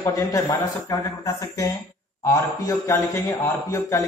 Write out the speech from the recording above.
Present है, minus of क्या हो जाएगा बता सकते हैं, आरपी ऑफ क्या लिखेंगे, आरपी ऑफ क्या।